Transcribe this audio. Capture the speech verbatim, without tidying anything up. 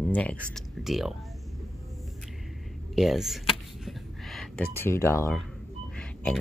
Next deal is the two dollar and